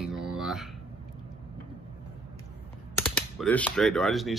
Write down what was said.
Ain't gonna lie. But it's straight though. I just need